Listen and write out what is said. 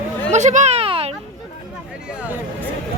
বসে পড়।